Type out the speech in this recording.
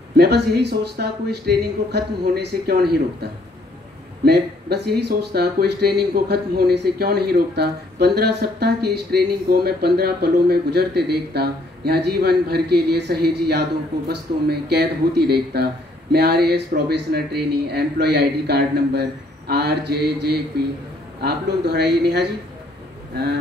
मैं बस यही सोचता कोई इस ट्रेनिंग को ख़त्म होने से क्यों नहीं रोकता। मैं बस यही सोचता कोई इस ट्रेनिंग को ख़त्म होने से क्यों नहीं रोकता। 15 सप्ताह की इस ट्रेनिंग को मैं 15 पलों में गुजरते देखता। यहाँ जीवन भर के लिए सहेजी यादों को बस्तों में कैद होती देखता। मैं RAS probationer trainee, employee ID card number RJJP। आप लोग दोहराइए नेहा जी।